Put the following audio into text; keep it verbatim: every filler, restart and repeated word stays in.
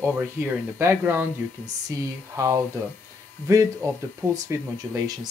Over here in the background, you can see how the width of the pulse width modulation.